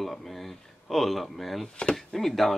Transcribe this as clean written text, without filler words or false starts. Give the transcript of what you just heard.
Hold up, man. Hold up, man. Let me down.